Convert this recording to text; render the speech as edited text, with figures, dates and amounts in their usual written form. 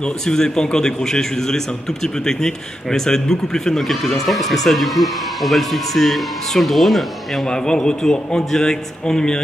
Donc, si vous n'avez pas encore décroché, je suis désolé, c'est un tout petit peu technique, mais ça va être beaucoup plus fun dans quelques instants parce que ça, du coup, on va le fixer sur le drone et on va avoir le retour en direct, en numérique.